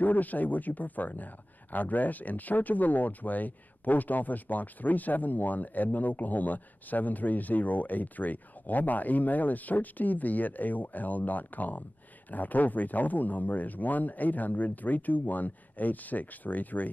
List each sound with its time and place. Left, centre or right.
0.0 s speech: left